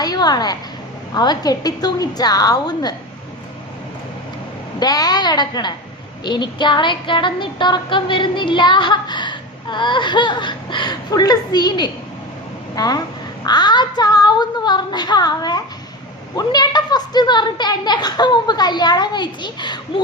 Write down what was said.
പറയുവാണ് അവൻ കെട്ടിത്തൂങ്ങി ചാവുന്ന്. ദേ കിടക്കണ. എനിക്കാണെ കിടന്നിട്ടുറക്കം വരുന്നില്ല. Full scene. ആ ചാവെന്ന് പറഞ്ഞ അവൻ ഉണ്ണിയേട്ട ഫസ്റ്റ് എന്ന് പറഞ്ഞിട്ട് എന്നെക്കാളും മുമ്പ് കല്യാണം കഴിച്ച്.